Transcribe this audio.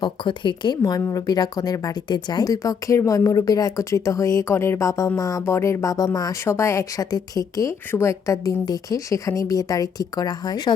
পক্ষ থেকে ময়মুরব্বীরা কনের বাড়িতে যায়। দুই পক্ষের ময়মুরব্বীরা একত্রিত হয়ে কনের বাবা মা, বরের বাবা মা সবাই একসাথে থেকে শুভ একটা দিন দেখে সেখানে বিয়ে তারিখ ঠিক করা হয়।